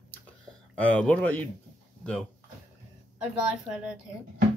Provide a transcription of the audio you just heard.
What about you, though? A knife and a tin.